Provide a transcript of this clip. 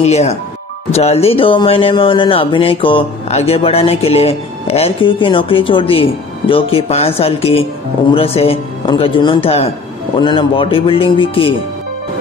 लिया। जल्दी 2 महीने में उन्होंने अभिनय को आगे बढ़ाने के लिए एयरक्रू की नौकरी छोड़ दी, जो कि 5 साल की उम्र से उनका जुनून था। उन्होंने बॉडी बिल्डिंग भी की।